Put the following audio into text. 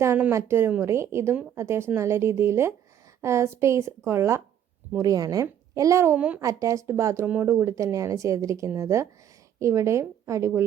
ഇതാണ് മറ്റൊരു മുറി. ഇതും അത്യാവശ്യം നല്ല രീതിയിൽ സ്പേസ് ഒക്കെ ഉള്ള മുറിയാണ്. എല്ലാ റൂമും അറ്റാച്ച്ഡ് ബാത്റൂമോട് കൂടി തന്നെയാണ് ചെയ്തിരിക്കുന്നത്. ഇവിടെയും അടിപൊളി.